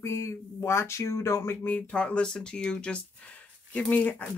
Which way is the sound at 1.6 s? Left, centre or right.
Centre.